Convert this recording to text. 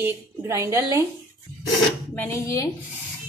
एक ग्राइंडर लें, मैंने ये।